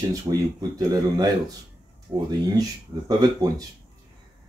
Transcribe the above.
Where you put the little nails or the hinge, the pivot points.